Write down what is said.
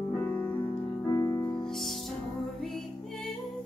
The story is.